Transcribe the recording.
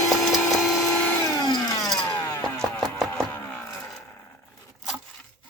(no speech)